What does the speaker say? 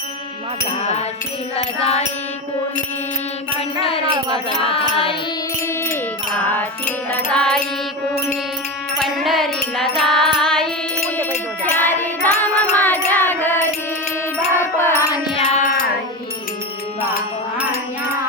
काशीला जाई कोणी, पंढरीला जाई, काशीला जाई कोणी, पंढरीला जाई, चारी धाम माझ्या घरी, बाप आणि आई, बाप आणि.